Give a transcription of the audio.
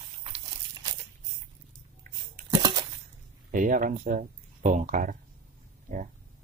Jadi akan saya bongkar ya.